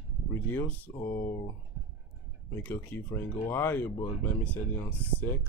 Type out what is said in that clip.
Reduce or make your keyframe go higher, but let me set it on 6.